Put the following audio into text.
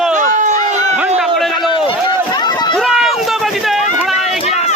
ঘন্টা পড়ে গেল, দুরন্ত গতিতে ঘোড়া এগিয়ে।